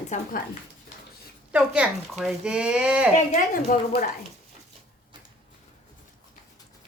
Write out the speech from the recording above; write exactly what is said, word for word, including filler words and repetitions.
สำคัญ เจ้าแก่งข่อยเจ้ แกงจะได้เงินพอก็บ่ได้